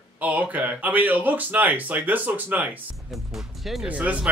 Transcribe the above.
Oh, okay. I mean, it looks nice. Like, this looks nice. And for 10 years. So this is my